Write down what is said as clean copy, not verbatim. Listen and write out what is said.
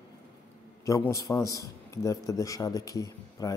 De alguns fãs que deve ter deixado aqui para